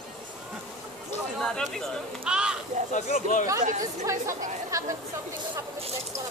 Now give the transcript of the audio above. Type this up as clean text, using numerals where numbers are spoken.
Nothing's gonna. Ah! It's gonna blow. Don't just try something will happen. Something will happen with the next one.